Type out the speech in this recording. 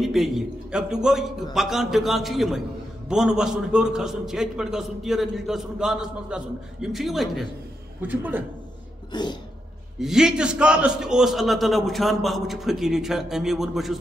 بیٚیہِ یہِ۔ اَکھ گوٚو پکان ٹِکان چھِ یِمے۔ بۄن وَسُن، ہیوٚر کھسُن، ژھیٚتہِ پٮ۪ٹھ گژھُن، تیٖرن نِش گژھُن، گانس منٛز گژھُن، یِم چھِ یِمے ترٛےٚ۔ ہُہ چھُ بٕڈٕ۔ ییٖتِس کالس تہِ اوس اللہ تعالیٰ وٕچھان، بہٕ وٕچھِ فقیٖری چھا، أمۍ ووٚن بہٕ چھُس۔